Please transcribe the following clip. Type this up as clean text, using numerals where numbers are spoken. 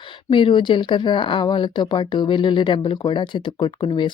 మీరు జీలకర్ర, ఆవాలతో పాటు వెల్లుల్లి రెబ్బలు కూడా చితక్కొట్టుకుని.